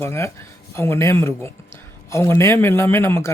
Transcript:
அவங்க நேம் இருக்கும். அவங்க நேம் எல்லாமே நம்ம.